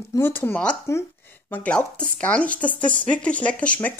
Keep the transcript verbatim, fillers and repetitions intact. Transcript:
Nur Tomaten. Man glaubt das gar nicht, dass das wirklich lecker schmeckt.